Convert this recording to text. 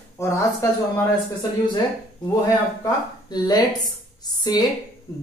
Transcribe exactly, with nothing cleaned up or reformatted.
और आज का जो हमारा स्पेशल यूज है वो है आपका let's say.